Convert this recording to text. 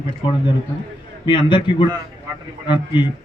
పెట్టుకోవడం జరుగుతుంది. మీ అందరికీ కూడా వాటర్ ఇవ్వడానికి.